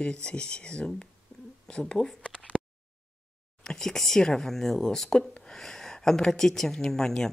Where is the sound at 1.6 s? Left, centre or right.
Centre.